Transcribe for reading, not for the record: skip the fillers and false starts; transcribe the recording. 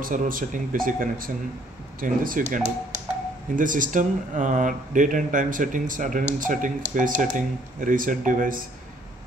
Server setting, PC connection changes you can do. In the system, date and time settings, attendance setting, face setting, reset device.